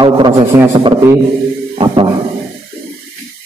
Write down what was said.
Prosesnya seperti apa.